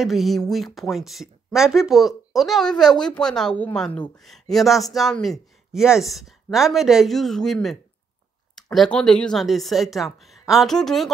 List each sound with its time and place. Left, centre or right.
0.0 s speech: centre
8.7 s speech: centre